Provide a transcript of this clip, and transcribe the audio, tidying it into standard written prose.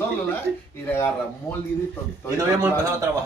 Y le agarra molidito. Y no habíamos empezado a trabajar.